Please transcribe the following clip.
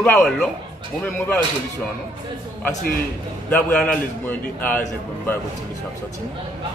Nou pa wè l non. Mwen menm mwen pa wè solisyon an non. Paske daprè analiz mwen de A a Z mwen m pa wè kot solisyon ap sòti non.